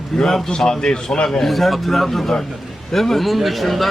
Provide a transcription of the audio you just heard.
Yok sağ değil sola kayar. Güzel bilardo da oynadı. Değil mi? Onun dışında.